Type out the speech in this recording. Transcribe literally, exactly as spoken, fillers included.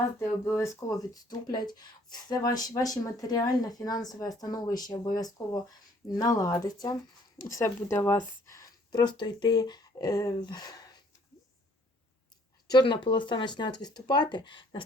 Обов'язково відступлять, все ваші, ваше матеріальне, фінансове становище обов'язково наладиться, все буде у вас просто йти, е, чорна полоса почне відступати.